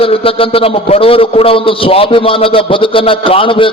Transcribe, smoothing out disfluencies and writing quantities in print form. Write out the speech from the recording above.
ಇರ್ತಕ್ಕಂಥ ನಮ್ಮ ಬಡವರು ಕೂಡ ಒಂದು ಸ್ವಾಭಿಮಾನದ ಬದುಕನ್ನ ಕಾಣಬೇಕು.